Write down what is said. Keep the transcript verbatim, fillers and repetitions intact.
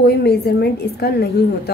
कोई मेजरमेंट इसका नहीं होता।